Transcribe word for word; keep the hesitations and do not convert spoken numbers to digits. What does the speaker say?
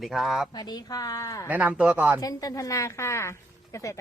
ดีครับ สวัสดีค่ะ แนะนำตัวก่อน เช่นจันทนาค่ะ เกษตร